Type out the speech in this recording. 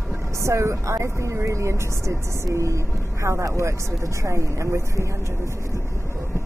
So I've been really interested to see how that works with a train and with 350 people.